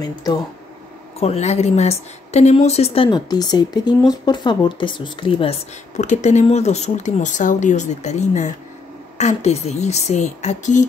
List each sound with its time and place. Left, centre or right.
0.0 s a woman's voice: centre